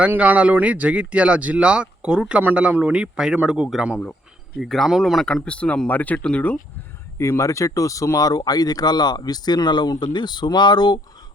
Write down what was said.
తెలంగాణలోని జగిత్యాల జిల్లా కోరుట్ల మండలంలోని పైడిమడుగు గ్రామంలో, ఈ గ్రామంలో మనకు కనిపిస్తున్న మర్రి చెట్టు ఉంది. ఈ మర్రి చెట్టు సుమారు 5 ఎకరాల విస్తీర్ణంలో ఉంటుంది. సుమారు